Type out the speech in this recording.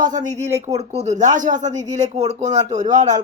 നിധിയിലേക്ക് കൊടുക്കൂ, ദുരിതാശ്വാസ നിധിയിലേക്ക് കൊടുക്കൂ എന്ന് പറഞ്ഞിട്ട് ഒരുപാട്.